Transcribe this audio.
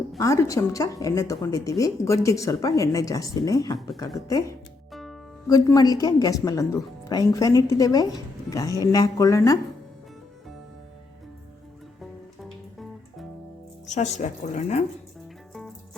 6 ಚಮಚ ಎಣ್ಣೆ ತೊಗೊಂಡಿದ್ದೀವಿ. ಗೊಜ್ಜಿಗೆ ಸ್ವಲ್ಪ ಎಣ್ಣೆ ಜಾಸ್ತಿನೇ ಹಾಕಬೇಕಾಗುತ್ತೆ. ಗೊಜ್ಜು ಮಾಡಲಿಕ್ಕೆ ಗ್ಯಾಸ್ ಮೇಲೆ ಒಂದು ಫ್ರೈಯಿಂಗ್ ಪ್ಯಾನ್ ಇಟ್ಟಿದ್ದೇವೆ. ಈಗ ಎಣ್ಣೆ ಹಾಕ್ಕೊಳ್ಳೋಣ. ಸಾಸಿವೆ ಹಾಕ್ಕೊಳ್ಳೋಣ.